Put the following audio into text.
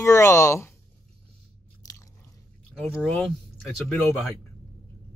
Overall, it's a bit overhyped.